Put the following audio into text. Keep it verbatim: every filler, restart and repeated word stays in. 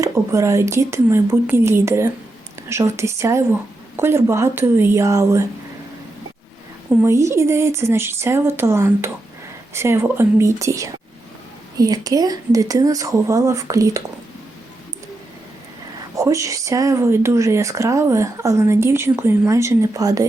Обирають діти майбутні лідери. Жовте сяйво – колір багатої уяви. У моїй ідеї це значить сяйво таланту, сяйво амбіцій, яке дитина сховала в клітку. Хоч сяйво й дуже яскраве, але на дівчинку він майже не падає.